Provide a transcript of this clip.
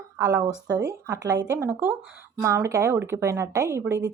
అలా వస్తుంది. అట్లయితే మనకు మామిడికాయ ఉడికిపోయినట్టే. ఇప్పుడు ఇది.